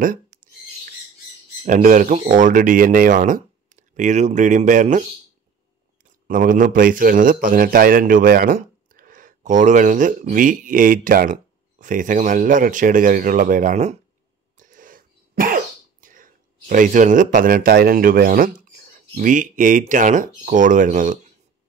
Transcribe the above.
രണ്ടുപേർക്കും old DNA ആണ്. ഈ ഒരു ബ്രീഡിംഗ് പെയറിന് നമുക്കിന്ന് പ്രൈസ് വരുന്നത് 18,000 രൂപയാണ്. കോഡ് വരുന്നത് V8 ആണ്. ഫേസൊക്കെ നല്ല റെഡ് ഷെയ്ഡ് കയറിയിട്ടുള്ള പേരാണ്. പ്രൈസ് വരുന്നത് 18,000 രൂപയാണ്. V8 ആണ് കോഡ് വരുന്നത്.